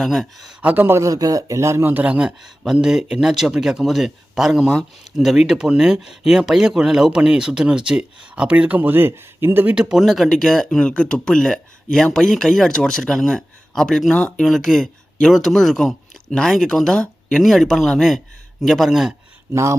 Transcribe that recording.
அக்கம் பக்கத்தில் இருக்க எல்லாருமே வந்துடுறாங்க. வந்து என்னாச்சு அப்படின்னு கேட்கும்போது, பாருங்கம்மா, இந்த வீட்டு பொண்ணு என் பையன் கூட லவ் பண்ணி சுற்றுனுச்சு. அப்படி இருக்கும்போது இந்த வீட்டு பொண்ணை கண்டிக்க இவங்களுக்கு துப்பு இல்லை. என் பையன் கையை அடித்து உடச்சிருக்கானுங்க. அப்படி இருக்குன்னா இவனுக்கு எவ்வளோ திமிரு இருக்கும். நான் கேட்க வந்தால் என்னையும் அடிப்பாங்களாமே. இங்கே பாருங்கள், நான்.